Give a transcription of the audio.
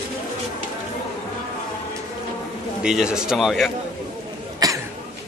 DJ system आ गया।